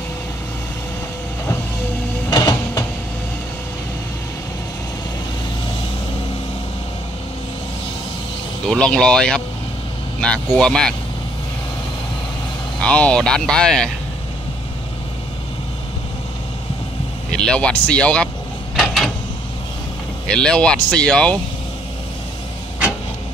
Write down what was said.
ดูร่องรอยครับ น่ากลัวมาก เอาดันไป เห็นแล้วหวัดเสียวครับ เห็นแล้วหวัดเสียว